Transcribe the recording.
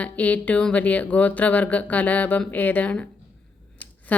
ഏറ്റവും വലിയ ഗോത്രവർഗ കലാപം ഏതാണ്?